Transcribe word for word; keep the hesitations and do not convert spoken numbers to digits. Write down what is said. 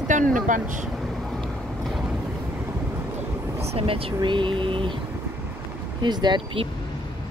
Down in a bunch. Cemetery. Here's dead people.